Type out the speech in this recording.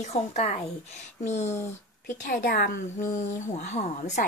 โครงไก่ มีพริกไทยดำ มีหัวหอมใส่